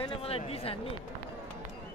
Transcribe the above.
मलाई डिस हान्ने।